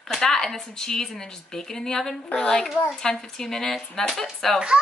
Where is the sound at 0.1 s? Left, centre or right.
Centre.